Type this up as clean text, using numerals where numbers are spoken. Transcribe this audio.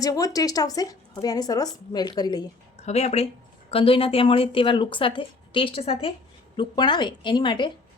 જેવો જ ટેસ્ટ આવશે. હવે આને સરસ મેલ્ટ કરી લઈએ. હવે આપણે કંદોઈના ત્યાં મળે તેવા લુક સાથે, ટેસ્ટ સાથે લુક પણ આવે એની માટે.